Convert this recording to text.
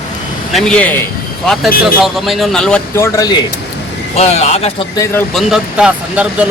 ನಮಗೆ ಸ್ವಾತಂತ್ರ್ಯ 1947ರಲ್ಲಿ ಆಗಸ್ಟ್ 15ರಲ್ಲಿ ಬಂದಂಥ ಸಂದರ್ಭದಲ್ಲೂ.